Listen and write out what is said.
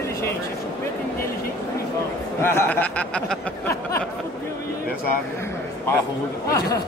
Inteligente, chupeta inteligente do Ivan. Pesado, parrudo.